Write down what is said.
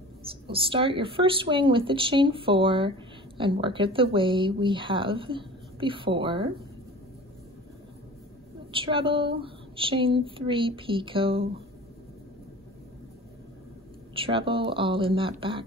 So we'll start your first wing with the chain 4 and work it the way we have before. Treble, chain 3, picot, treble, all in that back